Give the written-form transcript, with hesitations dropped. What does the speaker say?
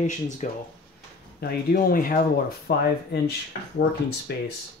Go. Now you do only have about a 5-inch working space.